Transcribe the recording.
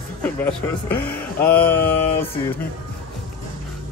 Bad choice. Let's see.